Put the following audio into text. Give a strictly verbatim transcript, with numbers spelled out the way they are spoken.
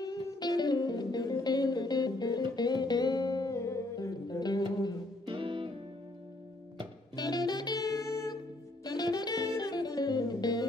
(no speech)